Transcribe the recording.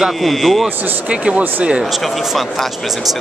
Com doces, o que que você... Acho que é um vinho fantástico, por exemplo, você